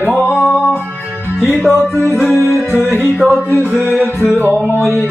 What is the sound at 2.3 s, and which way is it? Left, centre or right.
Music, left.